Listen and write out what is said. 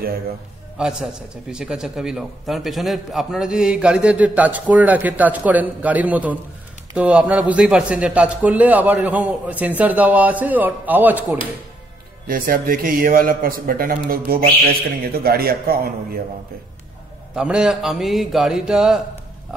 जाएगा। আচ্ছা আচ্ছা আচ্ছা, পিছে কা চাক্কা ভি লক। তার পেছনে আপনারা যদি এই গাড়িতে টাচ করে রাখে, টাচ করেন গাড়ির মতন, তো আপনারা বুঝতেই পারছেন যে টাচ করলে আবার এরকম সেন্সার দেওয়া আছে, আওয়াজ করবে। जैसे आप देखिए, ये वाला बटन हम लोग दो बार प्रेस करेंगे तो गाड़ी आपका ऑन हो गया वहां पे। তার মানে আমি গাড়িটা।